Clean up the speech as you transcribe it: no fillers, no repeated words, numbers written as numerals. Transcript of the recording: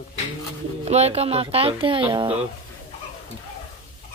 Với có mà cá thế rồi.